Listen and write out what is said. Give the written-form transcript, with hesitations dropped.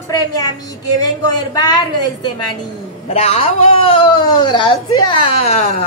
Cómpreme a mí, que vengo del barrio del Semaní. ¡Bravo! Gracias.